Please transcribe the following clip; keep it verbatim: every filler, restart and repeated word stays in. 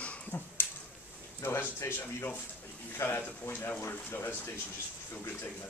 No hesitation. I mean, you don't. You kind of at the point now where no hesitation, just feel good taking that.